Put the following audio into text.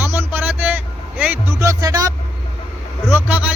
বামনপাড়াতে এই দুটো set up Rakshakali.